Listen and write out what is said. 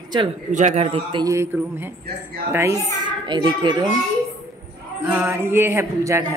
चलो पूजा घर देखते हैं। ये एक रूम है गाइस, ये देखिए रूम, और ये है पूजा घर।